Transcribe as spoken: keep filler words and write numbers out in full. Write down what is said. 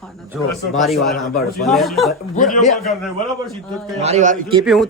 જો મારી વાત સાંભળ, ભલે વિડીયો કોલ કર દે, બરાબર સીધો જ કઈ. મારી વાત કેપી હું.